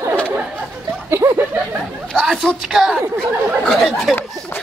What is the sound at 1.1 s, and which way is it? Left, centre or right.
Speech, right.